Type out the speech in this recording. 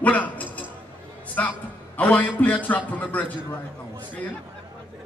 Hold on. Stop. I want you to play a track for my brethren right now. See?